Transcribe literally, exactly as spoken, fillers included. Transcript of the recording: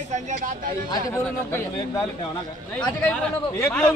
आता बोलू नको. एक झाले ठेवा ना का? आता काही बोलू नको. एक.